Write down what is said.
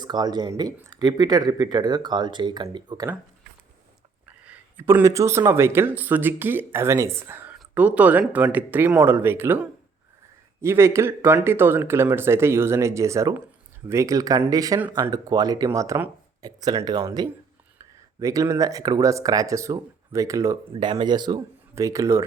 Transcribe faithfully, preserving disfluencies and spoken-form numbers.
Call చేయండి. Repeated రిపీటెడ్గా call చేయకండి, ఓకేనా? ఇప్పుడు మీరు చూస్తున్న vehicle Suzuki Avenis, two thousand twenty three model vehicle. ఈ vehicle twenty thousand kilometres అయితే యూజ్ అనేది చేశారు. Vehicle condition and quality మాత్రం ఎక్సలెంట్గా ఉంది. వెహికల్ మీద ఎక్కడ కూడా స్క్రాచెస్, వెహికల్లో డ్యామేజెస్, వెహికల్లో.